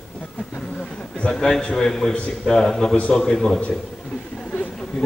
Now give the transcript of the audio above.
Заканчиваем мы всегда на высокой ноте.